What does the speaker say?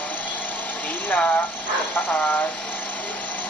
Dila, sa taas.